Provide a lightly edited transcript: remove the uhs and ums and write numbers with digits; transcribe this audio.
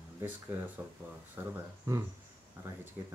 Disc ಸ್ವಲ್ಪ ಸರದ ನರ ಹೆಚ್ಚಿಗೆ.